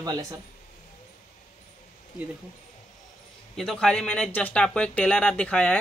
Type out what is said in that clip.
है सर। ये देखो, ये तो खाली मैंने जस्ट आपको एक टेलर आज दिखाया है।